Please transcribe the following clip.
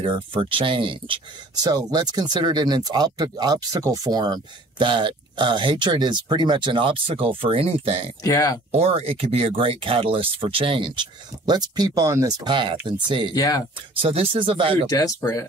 For change. So let's consider it in its obstacle form that hatred is pretty much an obstacle for anything. Yeah. Or it could be a great catalyst for change. Let's peep on this path and see. Yeah. So this is a vagabond. Desperate.